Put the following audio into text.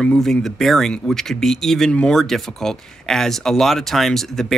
Removing the bearing, which could be even more difficult, as a lot of times the